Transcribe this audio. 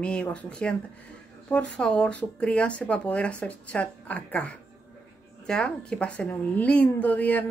Amigos, a su gente. Por favor, suscríbanse para poder hacer chat acá. ¿Ya? Que pasen un lindo viernes.